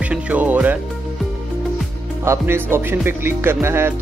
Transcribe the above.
Option show हो रहा है, आपने इस ऑप्शन पे क्लिक करना है।